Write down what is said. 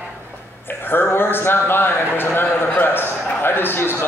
Her words, not mine. I was a member of the press. I just used.